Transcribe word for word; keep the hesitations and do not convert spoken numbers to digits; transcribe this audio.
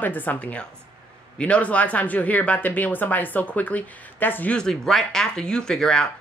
Into something else. You notice a lot of times you'll hear about them being with somebody so quickly. That's usually right after you figure out